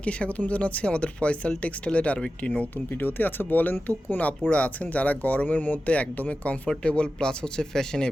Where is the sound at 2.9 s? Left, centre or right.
Left.